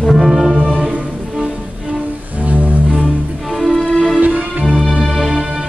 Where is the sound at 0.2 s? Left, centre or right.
Centre.